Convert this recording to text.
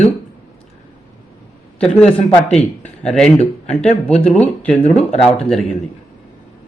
Telugu Desam party 2, అంటే బుధుడు చంద్రుడు రావటం జరిగింది.